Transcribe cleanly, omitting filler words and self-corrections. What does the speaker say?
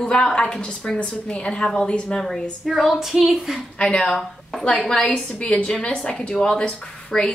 Move out, I can just bring this with me and have all these memories. Your old teeth. I know. Like when I used to be a gymnast, I could do all this crazy.